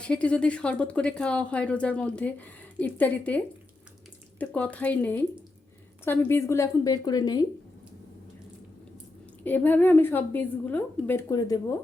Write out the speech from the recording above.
সেটি যদি শরবত করে খাওয়া হয় রোজার মধ্যে ইফতারিতে, তো কথাই নেই। তো আমি বীজগুলো এখন বের করে নেই। এভাবে আমি সব বীজগুলো বের করে দেব।